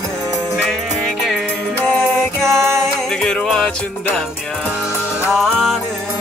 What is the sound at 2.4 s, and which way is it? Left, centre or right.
Music, right.